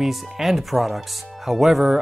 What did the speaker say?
and products. However,